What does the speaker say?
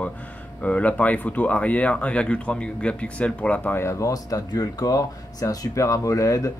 l'appareil photo arrière, 1,3 mégapixels pour l'appareil avant. C'est un dual core, c'est un Super AMOLED.